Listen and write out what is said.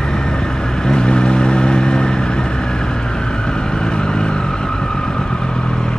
(no speech)